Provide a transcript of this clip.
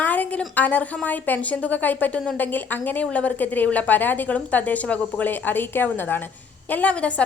ആരെങ്കിലും അനർഹമായി പെൻഷൻ തുക കൈപ്പറ്റുന്നുണ്ടെങ്കിൽ അങ്ങനെയുള്ളവർക്കെതിരെയുള്ള പരാതികളും തദ്ദേശ വകുപ്പുകളെ അറിയിക്കാവുന്നതാണ്. എല്ലാവിധ.